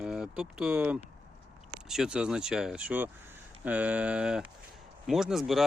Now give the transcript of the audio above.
Тобто, що це означає? Що можна збирати.